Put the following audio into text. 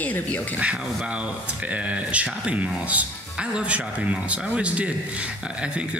It'll be okay. How about shopping malls? I love shopping malls. I always did. I think.